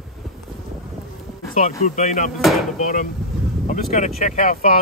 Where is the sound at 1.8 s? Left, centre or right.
Left.